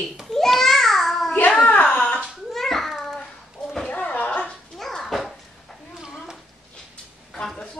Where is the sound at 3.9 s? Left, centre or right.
Left.